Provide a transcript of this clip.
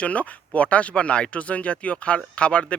জন্য পটাশ বা নাইট্রোজেন জাতীয় খাবার দেবেন।